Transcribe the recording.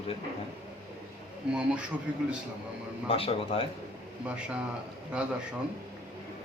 হ্যাঁ। মোহাম্মদ শফিকুল ইসলাম আমার নাম। বাসা কোথায়? বাসা রাজাসন।